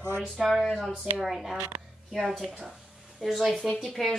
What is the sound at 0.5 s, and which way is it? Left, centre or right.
Speech, centre.